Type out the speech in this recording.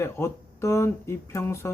어떤 이평선.